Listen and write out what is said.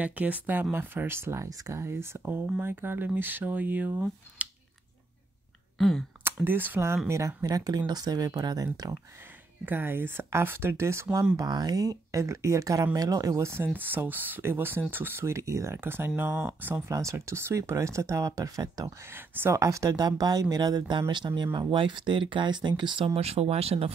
Aquí está my first slice, guys. Oh my God, let me show you. This flan, mira, mira qué lindo se ve por adentro. Guys, after this one bite, y el caramelo, it wasn't too sweet either, because I know some flans are too sweet, pero esto estaba perfecto. So after that bite, mira the damage también my wife did, guys. Thank you so much for watching. Don't